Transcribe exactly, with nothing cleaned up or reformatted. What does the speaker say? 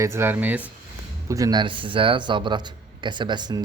İzləyicilərimiz, bu günləri sizə Zabrat qəsəbəsində.